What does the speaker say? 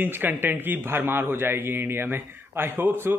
Content की भरमार हो जाएगी इंडिया में। I hope so.